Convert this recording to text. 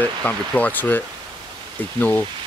Don't reply to it, ignore.